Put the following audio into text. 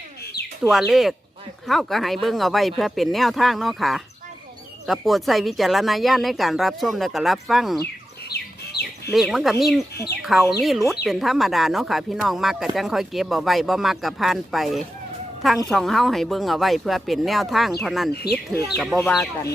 ตัวเลขเฮาก็ให้เบิ่งเอาไว้เพื่อเป็นแนวทางเนาะค่ะ ก็โปรดใช้วิจารณญาณในการรับชมและก็รับฟัง เลขมันก็มีเข่ามีหลุดเป็นธรรมดาเนาะค่ะ พี่น้องมักก็จังค่อยเก็บเอาไว้บ่มักก็ผ่านไป ทางช่องเฮาให้เบิ่งเอาไว้เพื่อเป็นแนวทางเท่านั้นผิดถูกก็บ่ว่ากัน